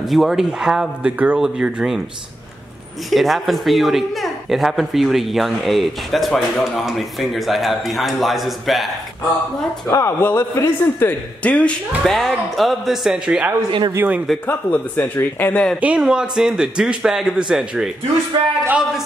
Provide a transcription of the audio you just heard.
You already have the girl of your dreams. It happened for you at a young age. That's why you don't know how many fingers I have behind Liza's back. What? Ah, well, if it isn't the douchebag of the century, I was interviewing the couple of the century, and then in walks in the douchebag of the century. Douchebag of the